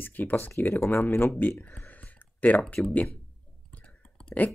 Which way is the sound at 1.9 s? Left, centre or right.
Left.